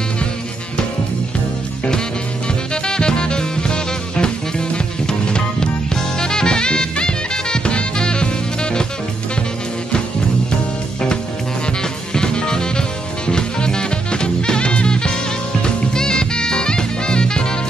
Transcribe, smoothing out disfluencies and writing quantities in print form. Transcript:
(no speech)